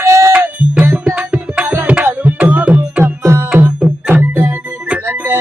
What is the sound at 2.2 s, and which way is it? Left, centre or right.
Music, right.